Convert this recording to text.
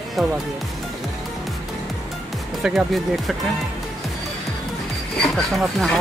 करवा दिया। जैसा कि आप ये देख सकते हैं, कस्टमर अपने हाथ।